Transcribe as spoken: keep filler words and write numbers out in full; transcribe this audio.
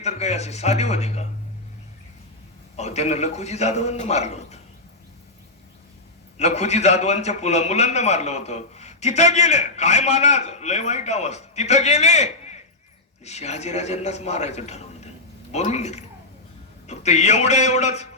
तर काही असे साधे होते का? अहो, त्यांना लखुजी जाधवांना मारलं होतं, लखुजी जाधवांच्या पुन्हा मुलांना मारलं होतं. तिथं गेले, काय महाराज, लय वाईट अवस्था. तिथं गेले, शहाजीराजांनाच मारायचं ठरवलं त्यांनी, बोलून घेतलं. फक्त एवढं एवढंच.